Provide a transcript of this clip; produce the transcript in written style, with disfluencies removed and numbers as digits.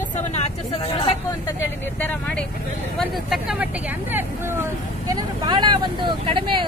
ಆಚರಿಸೋದು ಬಿಡಬೇಕು ಅಂತಂದೇಳಿ ನಿರ್ಧಾರ ಮಾಡಿ ಒಂದು ತಕ್ಕ ಮಟ್ಟಿಗೆ, ಅಂದ್ರೆ ಏನಾದ್ರು ಬಹಳ ಒಂದು ಕಡಿಮೆ.